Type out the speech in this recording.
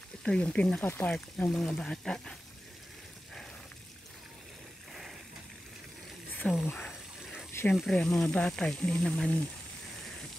Ito yung pinaka-park ng mga bata. So, syempre ang mga bata hindi naman